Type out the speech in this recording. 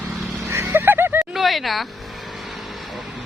ด้วยนะ